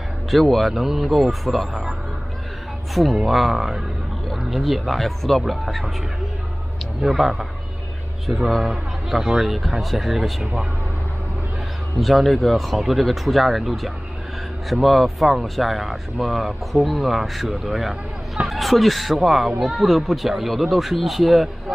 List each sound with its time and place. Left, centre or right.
0.3 s speech: centre
7.0 s speech: centre
10.4 s speech: centre
12.0 s speech: centre